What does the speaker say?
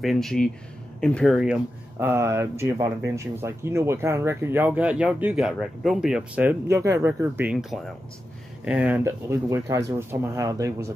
Vinci Imperium. Giovanni Vinci was like, you know what kind of record y'all got? Y'all do got record. Don't be upset. Y'all got record being clowns. And Ludwig Kaiser was talking about how they was a